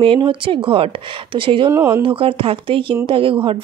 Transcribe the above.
Main হচ্ছে ঘট। তো সেই জন্য অন্ধকার থাকতেই কিন্তু আগে ঘট।